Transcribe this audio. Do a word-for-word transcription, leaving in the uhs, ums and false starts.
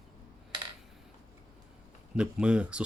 หนึบมือ